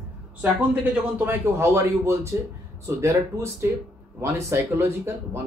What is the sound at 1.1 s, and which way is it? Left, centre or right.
Speech, right.